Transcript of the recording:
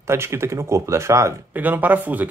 Está descrito aqui no corpo da chave. Pegando um parafuso aqui.